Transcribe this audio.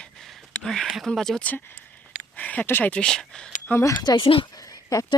আর এখন বাজে হচ্ছে 1:37। আমরা চাইছিলাম একটা।